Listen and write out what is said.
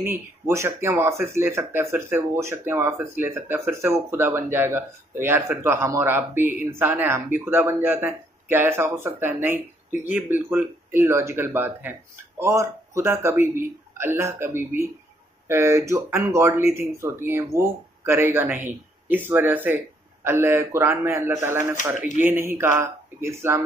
नहीं, वो शक्तियाँ वापस ले सकता है, फिर से वो शक्तियाँ वापस ले सकता है, फिर से वो खुदा बन जाएगा। तो यार फिर तो हम और आप भी इंसान हैं, हम भी खुदा बन जाते हैं, क्या ऐसा हो सकता है? नहीं। तो ये बिल्कुल इलॉजिकल बात है। और खुदा कभी भी, अल्लाह कभी भी जो अनगॉडली थिंग्स होती हैं वो करेगा नहीं। इस वजह से अल्लाह कुरान में अल्लाह ताला ने ये नहीं कहा कि इस्लाम।